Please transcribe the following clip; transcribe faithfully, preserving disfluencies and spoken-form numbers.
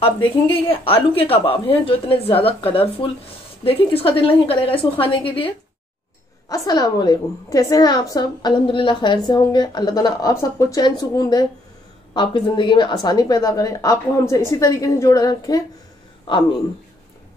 आप देखेंगे ये आलू के कबाब हैं जो इतने ज़्यादा कलरफुल, देखिए किसका दिल नहीं करेगा इसको खाने के लिए। अस्सलाम वालेकुम, कैसे हैं आप सब? अल्हम्दुलिल्लाह खैर से होंगे। अल्लाह ताला आप सबको चैन सुकून दे, आपकी ज़िंदगी में आसानी पैदा करे, आपको हमसे इसी तरीके से जोड़े रखे, आमीन।